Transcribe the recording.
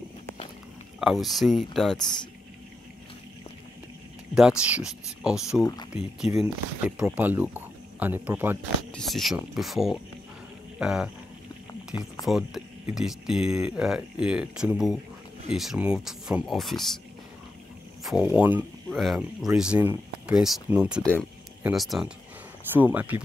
I would say that that should also be given a proper look and a proper decision before the Tinubu is removed from office for one reason best known to them. You understand? So my people.